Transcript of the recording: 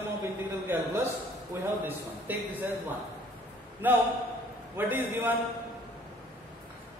Of integral calculus, we have this one. Take this as 1. Now, what is given?